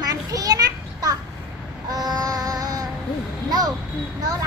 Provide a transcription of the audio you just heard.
វិធីណាតោះអឺ no.